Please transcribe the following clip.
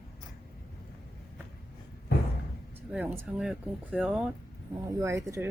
제가 영상을 끊고요. 이 아이들을.